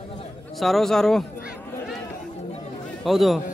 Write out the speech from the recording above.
সারো, সারো। ও তো।